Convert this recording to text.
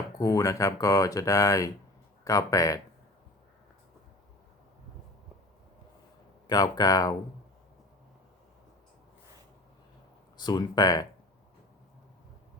คู่นะครับก็จะได้ 98 99 08